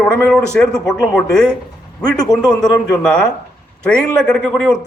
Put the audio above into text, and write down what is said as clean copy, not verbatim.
உடைமைகளோடு சேர்த்து பொட்டலம் போட்டு வீட்டுக்கு கொண்டு வந்துடுறோம்னு சொன்னால், ட்ரெயினில் கிடைக்கக்கூடிய ஒரு